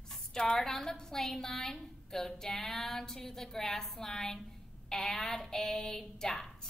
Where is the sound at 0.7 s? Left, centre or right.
Centre.